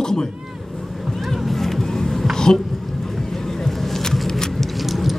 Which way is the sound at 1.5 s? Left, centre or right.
Centre.